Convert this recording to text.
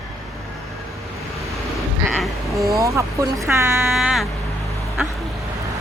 อ่ะโอ้ขอบคุณค่ะ อ่ะ